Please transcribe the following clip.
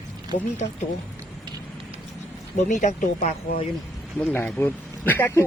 บ่มีจักตัว บ่มีจักตัวปลาคออยู่นี่ เบิ่งหน้าพูด มีจักตัว